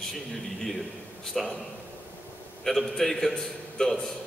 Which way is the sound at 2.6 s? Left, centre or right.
Centre.